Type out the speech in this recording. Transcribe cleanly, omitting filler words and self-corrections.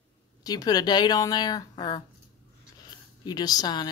Do you put a date on there or you just sign it?